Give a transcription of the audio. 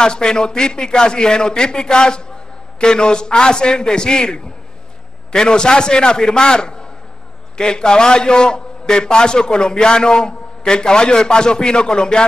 Fenotípicas y genotípicas que nos hacen decir, que nos hacen afirmar que el caballo de paso colombiano, que el caballo de paso fino colombiano.